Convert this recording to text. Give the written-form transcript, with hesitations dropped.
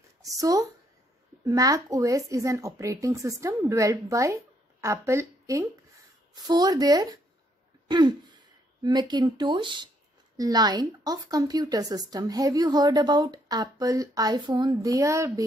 So Mac OS is an operating system developed by Apple Inc. for their Macintosh line of computer system. Have you heard about Apple iPhone? They are